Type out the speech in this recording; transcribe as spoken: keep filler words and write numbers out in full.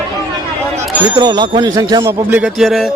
મિત્રો, લાખોની સંખ્યામાં પબ્લિક અત્યારે.